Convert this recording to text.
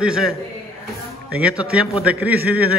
Dice, en estos tiempos de crisis, dice.